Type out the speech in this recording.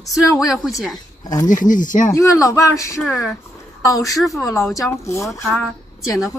虽然我也会剪，啊，你剪，因为老爸是老师傅、老江湖，他剪的会。